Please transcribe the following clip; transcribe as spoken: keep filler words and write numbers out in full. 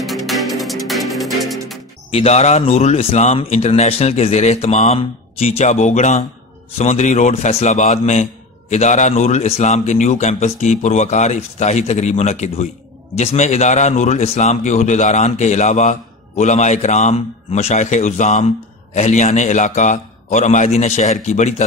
इदारा नूरुल इस्लाम इंटरनेशनल के ज़ेर एहतमाम चीचा बोगड़ा समुद्री रोड फैसलाबाद में इदारा नूरुल इस्लाम के न्यू कैंपस की पुरवकार इफ्तिताही तकरीब मुनक्किद हुई, जिसमें इदारा नूरुल इस्लाम के ओहदेदारान के अलावा उलमा इकराम, मशाइख उज़ाम, अहलियान इलाका और अमायदीन शहर की बड़ी।